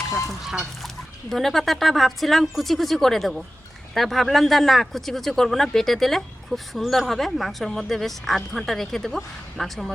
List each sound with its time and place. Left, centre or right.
1.3 s speech: centre